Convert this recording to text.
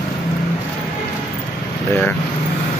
There.